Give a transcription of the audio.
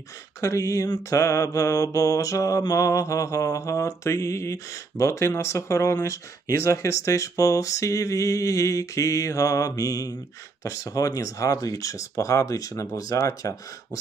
Крім тебе, Божа Мати, бо ти нас охорониш і захистиш по всі віки. Амінь. Тож сьогодні, згадуючи, спогадуючи небовзяття у